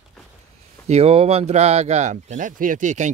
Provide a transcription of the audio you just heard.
Jó van, drágám, te ne féltékeny.